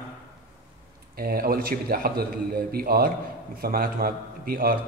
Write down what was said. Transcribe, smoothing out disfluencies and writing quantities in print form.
أول شيء بدي احضر ال Br، فمعناته مع Br.